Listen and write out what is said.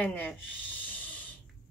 Finish.